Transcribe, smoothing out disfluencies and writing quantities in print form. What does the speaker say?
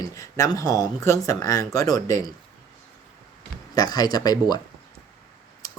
น้ำหอมเครื่องสำอางก็โดดเด่น แต่ใครจะไปบวช